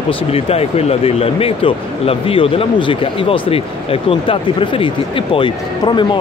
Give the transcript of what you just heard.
Possibilità è quella del meteo, l'avvio della musica, i vostri contatti preferiti e poi promemoria.